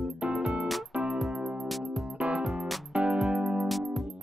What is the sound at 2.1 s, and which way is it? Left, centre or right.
Music, right.